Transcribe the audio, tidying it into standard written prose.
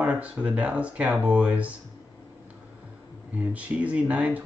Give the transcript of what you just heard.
Marks for the Dallas Cowboys. And Cheesy 9.